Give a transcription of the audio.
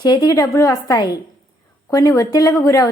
చేతికి డబ్బులు వస్తాయి. కొన్ని ఒత్తిళ్లకు గురవుతారు.